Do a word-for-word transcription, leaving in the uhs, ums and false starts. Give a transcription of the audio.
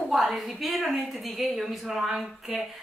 Uguale il ripieno, niente di che, io mi sono anche